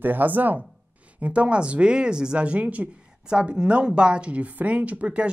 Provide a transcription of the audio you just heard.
Ter razão. Então, às vezes, a gente, sabe, não bate de frente porque a